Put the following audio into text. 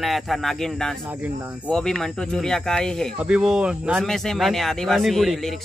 बनाया था नागिन डांस, नागिन डांस वो भी मंटू चूरिया का ही है। अभी वो उसमें से मैंने आदिवासी लिरिक्स।